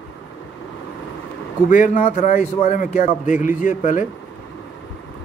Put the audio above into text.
कुबेरनाथ राय इस बारे में क्या आप देख लीजिए पहले।